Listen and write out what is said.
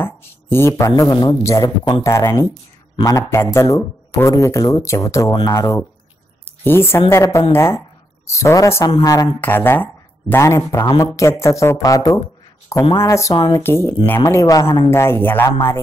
ఈ పండుగను జరుపుకుంటారని మన పెద్దలు పూర్వీకులు చెబుతూ ఉన్నారు. ఈ సందర్భంగా శూరసంహారం కథ, దాని ప్రాముఖ్యతతో పాటు కుమారస్వామికి నెమలి వాహనంగా ఎలా మారింది.